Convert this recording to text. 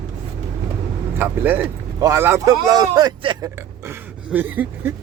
ขับไปเลยอ๋อเราเทิบเราเลยเจ๊